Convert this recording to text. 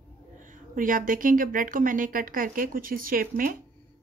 और ये आप देखेंगे ब्रेड को मैंने कट करके कुछ इस शेप में।